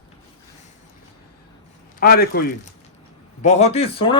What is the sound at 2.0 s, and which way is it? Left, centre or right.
Speech, left.